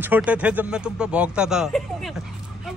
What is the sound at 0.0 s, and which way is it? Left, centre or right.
Speech, centre.